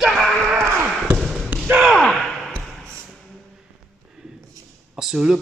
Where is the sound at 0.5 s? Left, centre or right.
Right.